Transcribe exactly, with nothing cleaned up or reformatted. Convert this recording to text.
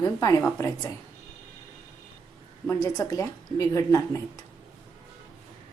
घेऊन पाणी वापरायचं आहे, म्हणजे चकल्या बिघडणार नाहीत.